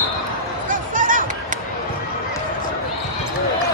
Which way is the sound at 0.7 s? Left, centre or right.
Right.